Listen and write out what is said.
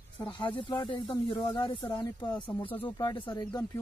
Sir, हा जे plot एकदम हिरवागार आहे सर आणि समोरचा जो प्लॉट आहे सर एकदम.